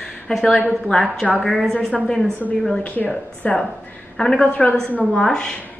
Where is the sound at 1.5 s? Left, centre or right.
Centre.